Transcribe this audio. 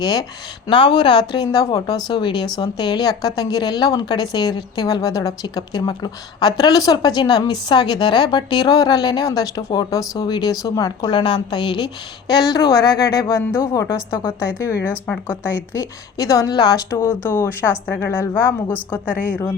ನಾವು ರಾತ್ರಿಯಿಂದ photos, videos ಅಂತ ಹೇಳಿ ಅಕ್ಕ ತಂಗಿರೆಲ್ಲ ಒಂದು ಕಡೆ ಸೇರಿರ್ತೀವಲ್ವ, ದೊಡ್ಡಪ್ಪ ಚಿಕ್ಕಪ್ಪತಿರ ಮಕ್ಕಳು. ಅದರಲ್ಲೂ ಸ್ವಲ್ಪ ಜನ ಮಿಸ್ ಆಗಿದ್ದಾರೆ. ಬಟ್ ಇರೋರಲ್ಲೇ ಒಂದಷ್ಟು ಫೋಟೋಸು, ವೀಡಿಯೋಸು ಮಾಡ್ಕೊಳ್ಳೋಣ ಅಂತ ಹೇಳಿ ಎಲ್ಲರೂ ಹೊರಗಡೆ ಬಂದು ಫೋಟೋಸ್ ತೊಗೋತಾ ಇದ್ವಿ, ವೀಡಿಯೋಸ್ ಮಾಡ್ಕೋತಾ ಇದ್ವಿ. ಇದೊಂದು ಲಾಸ್ಟುದು ಶಾಸ್ತ್ರಗಳಲ್ವ, ಮುಗಿಸ್ಕೋತಾರೆ ಇರು.